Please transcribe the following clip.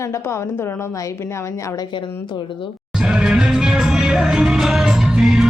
കണ്ടപ്പോൾ അവനും തൊഴണമെന്നായി. പിന്നെ അവൻ അവിടെ കയറി നിന്ന് തൊഴുതു.